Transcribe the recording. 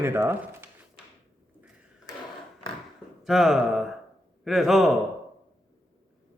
자, 그래서.